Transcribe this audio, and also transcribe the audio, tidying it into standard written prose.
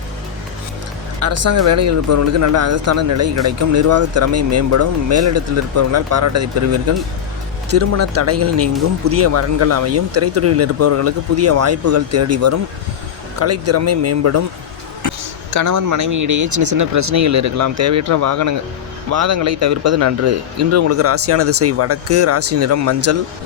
அரசாங்க வேலையில் இருப்பவர்களுக்கு நல்ல அந்தஸ்தான நிலை கிடைக்கும். நிர்வாக திறமை மேம்படும். மேலிடத்தில் இருப்பவர்களால் பாராட்டத்தை பெறுவீர்கள். திருமண தடைகள் நீங்கும். புதிய வரன்கள் அமையும். திரைத்துறையில் இருப்பவர்களுக்கு புதிய வாய்ப்புகள் தேடி வரும். கலைத்திறமை மேம்படும். கணவன் மனைவி இடையே சின்ன சின்ன பிரச்சனைகள் இருக்கலாம். தேவையற்ற வாதங்களை தவிர்ப்பது நன்று. இன்று உங்களுக்கு ராசியான திசை வடக்கு, ராசி நிறம் மஞ்சள்.